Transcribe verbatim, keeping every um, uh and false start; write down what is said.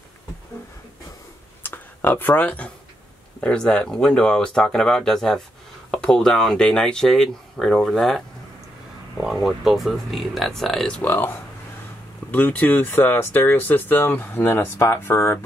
Up front, there's that window I was talking about. It does have a pull-down day-night shade right over that, along with both of the that side as well. Bluetooth uh, stereo system, and then a spot for a